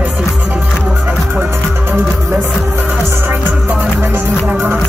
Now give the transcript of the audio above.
Seems to be taught a, quote, good lesson. Frustrated by erosion of their rights.